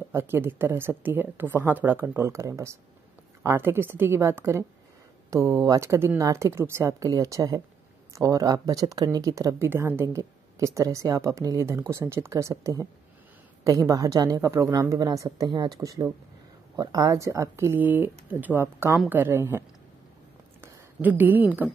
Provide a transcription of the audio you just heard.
की अधिकता रह सकती है, तो वहाँ थोड़ा कंट्रोल करें बस। आर्थिक स्थिति की बात करें तो आज का दिन आर्थिक रूप से आपके लिए अच्छा है और आप बचत करने की तरफ भी ध्यान देंगे, किस तरह से आप अपने लिए धन को संचित कर सकते हैं। कहीं बाहर जाने का प्रोग्राम भी बना सकते हैं आज कुछ लोग। और आज आपके लिए जो आप काम कर रहे हैं, जो डेली इनकम।